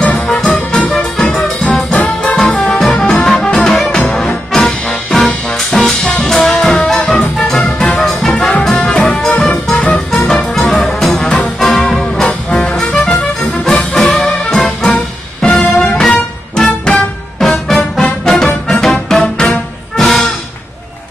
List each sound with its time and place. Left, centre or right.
0.0 s music: centre
1.3 s music: centre
2.0 s music: left
2.7 s music: centre
8.9 s music: left
9.4 s music: centre
16.6 s music: left
17.4 s music: centre
19.2 s music: left
20.0 s music: centre